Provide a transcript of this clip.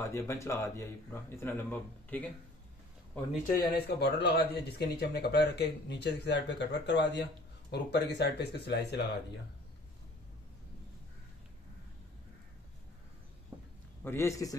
दिया, बंच लगा दिया ये पूरा इतना लंबा, ठीक है। और नीचे यानी इसका बॉर्डर लगा दिया, जिसके नीचे हमने कपड़ा रखे, नीचे की साइड पे कटवर्क करवा दिया और ऊपर की साइड पे इसको सिलाई से लगा दिया। और ये इसकी।